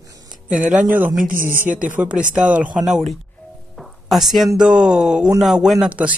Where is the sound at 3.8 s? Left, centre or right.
Centre.